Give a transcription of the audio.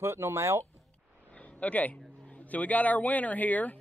Putting them out. Okay, so we got our winner here.